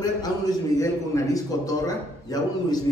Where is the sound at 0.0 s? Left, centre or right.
Centre.